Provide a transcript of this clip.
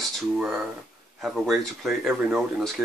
To have a way to play every note in a scale.